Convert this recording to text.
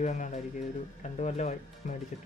എങ്ങാണ്ടായിരിക്കും. ഒരു 2 കൊല്ലമായി മേടിച്ചിട്ട്.